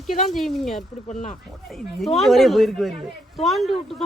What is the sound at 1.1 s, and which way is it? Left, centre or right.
Speech, left.